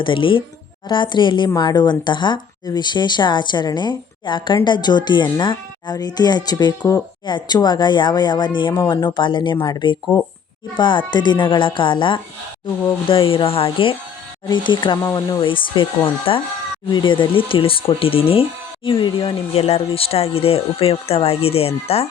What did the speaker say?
ನವರಾತ್ರಿಯಲ್ಲಿ ಮಾಡುವಂತಹ ವಿಶೇಷ ಆಚರಣೆ ಅಖಂಡ ಜ್ಯೋತಿಯನ್ನು ಯಾವ ರೀತಿ ಹಚ್ಚಬೇಕು, ಹಚ್ಚುವಾಗ ಯಾವ ಯಾವ ನಿಯಮವನ್ನು ಪಾಲನೆ ಮಾಡಬೇಕು, ದೀಪ 10 ದಿನಗಳ ಕಾಲ ಹೋಗದೆ ಇರೋ ಹಾಗೆ ಯಾವ ರೀತಿ ಕ್ರಮವನ್ನು ವಹಿಸಬೇಕು ಅಂತ ವಿಡಿಯೋದಲ್ಲಿ ತಿಳಿಸ್ಕೊಟ್ಟಿದ್ದೀನಿ. ಈ ವಿಡಿಯೋ ನಿಮಗೆಲ್ಲರಿಗೂ ಇಷ್ಟ ಆಗಿದೆ, ಉಪಯುಕ್ತವಾಗಿದೆ ಅಂತ.